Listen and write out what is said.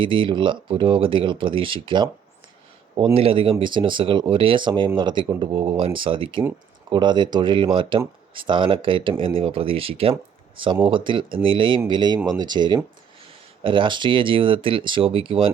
രീതിയിലുള്ള പുരോഗതികൾ പ്രതീക്ഷിക്കാം. ഒന്നിലധികം ബിസിനസ്സുകൾ ഒരേ സമയം നടത്തിക്കൊണ്ടു പോകുവാൻ സാധിക്കും. കൂടാതെ തൊഴിൽ മാറ്റം, സ്ഥാനക്കയറ്റം എന്നിവ പ്രതീക്ഷിക്കാം. സമൂഹത്തിൽ നിലയും വിലയും വന്നു ചേരും. രാഷ്ട്രീയ ജീവിതത്തിൽ ശോഭിക്കുവാൻ.